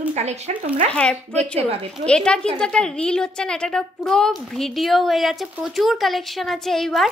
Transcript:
Collection তোমরা হ্যাঁ, প্রচুর। দেখতে পাবে। এটা কিন্তু একটা রিল হচ্ছে না, এটা একটা পুরো ভিডিও হয়ে যাচ্ছে। প্রচুর কালেকশন আছে এইবার।